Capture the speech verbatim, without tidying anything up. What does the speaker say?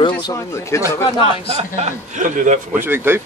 Or something, the kids have it. Quite nice. Don't do that for me. What do you think, Dave?